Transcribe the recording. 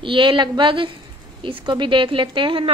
ये लगभग इसको भी देख लेते हैं।